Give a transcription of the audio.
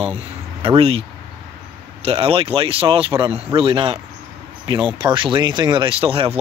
I like light saws, but I'm really not, you know, partial to anything that I still have.